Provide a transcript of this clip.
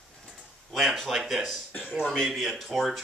Lamps like this, or maybe a torch.